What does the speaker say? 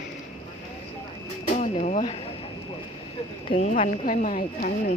ก็เดี๋ยวว่า ถึงวันค่อยมาอีกครั้งหนึ่ง